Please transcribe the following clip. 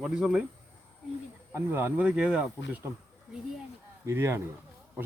What is your name? Anvitha. അൻവിതയ്ക്ക് ഏതാ food ഇഷ്ടം? ബിരിയാണി. ബിരിയാണി.